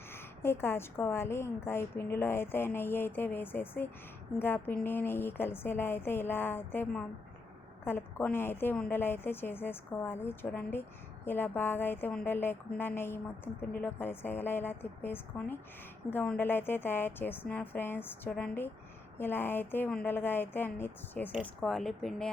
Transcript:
కాచుకోవాలి. ఇంకా ఈ పిండిలో అయితే నెయ్యి అయితే వేసేసి ఇంకా పిండి నెయ్యి కలిసేలా అయితే ఇలా అయితే కలుపుకొని అయితే ఉండలు అయితే చేసేసుకోవాలి. చూడండి, ఇలా బాగా అయితే ఉండలు లేకుండా నెయ్యి మొత్తం పిండిలో కలిసేలా ఇలా తిప్పేసుకొని ఇంకా ఉండలు అయితే తయారు చేస్తున్నాను ఫ్రెండ్స్. చూడండి, ఇలా అయితే ఉండలుగా అయితే అన్నీ చేసేసుకోవాలి పిండి.